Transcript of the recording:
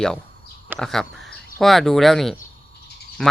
ยวนะครับ เพราะว่าดูแล้วนี่